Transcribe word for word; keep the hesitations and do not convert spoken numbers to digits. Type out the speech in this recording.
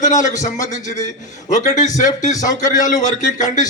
వేతనాలకు సంబంధించింది ఒకటి, సేఫ్టీ సౌకర్యాలు, వర్కింగ్ కండిషన్.